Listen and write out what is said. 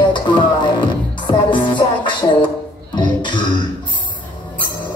My satisfaction. Okay.